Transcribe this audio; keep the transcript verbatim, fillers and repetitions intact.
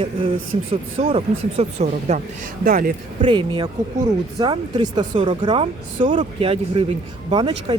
сімсот сорок, ну сімсот сорок, да. Далі премія кукурудза триста сорок грам, сорок п'ять гривень. Баночка.